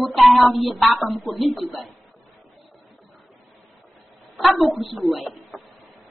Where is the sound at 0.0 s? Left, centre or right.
Centre.